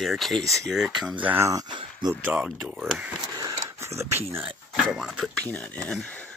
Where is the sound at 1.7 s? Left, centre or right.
Right.